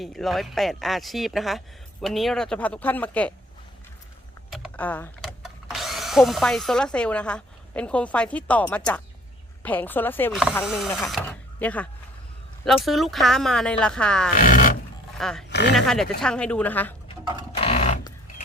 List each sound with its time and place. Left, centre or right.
0.0 s speech: centre
4.5 s a woman's voice: centre
10.9 s sewing machine: centre
12.6 s speech: centre
14.3 s grunt: left
15.2 s speech: centre
15.4 s a sound: left
15.7 s speech: centre
17.6 s a sound: left